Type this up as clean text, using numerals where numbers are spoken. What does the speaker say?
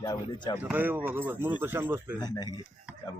नको हे बाबा, गं बस. म्हणून तर शांत बसलोय. नाही, नाही, घे.